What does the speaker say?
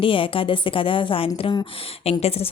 ఏకాదశి కదా, సాయంత్రం వెంకటేశ్వర.